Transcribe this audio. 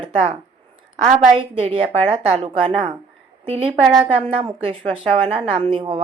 કરતા આ બાઇક દેડિયાપાડા તાલુકાના તિલીપાડા ગામના મુકેશ વસાવાના નામની હોવા.